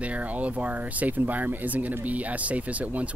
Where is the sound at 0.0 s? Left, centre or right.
Right.